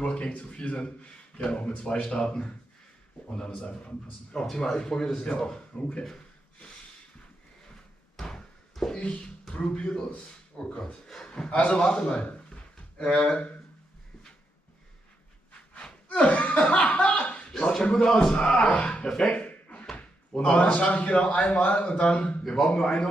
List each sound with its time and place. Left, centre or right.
0.0 s speech: left
8.7 s speech: centre
11.5 s speech: left
11.8 s speech: left
12.5 s a sound: left
15.7 s chuckle: left
17.5 s a sound: left
17.9 s speech: centre
18.3 s speech: left
18.8 s a sound: left
20.0 s speech: left
22.8 s speech: centre